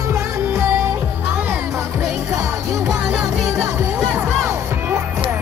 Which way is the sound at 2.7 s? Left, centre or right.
Right.